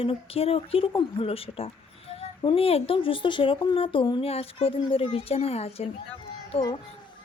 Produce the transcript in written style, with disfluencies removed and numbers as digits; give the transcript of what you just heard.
কীরকম হলো সেটা? উনি একদম সুস্থ সেরকম না তো, উনি আজ কদিন ধরে বিছানায় আছেন। তো।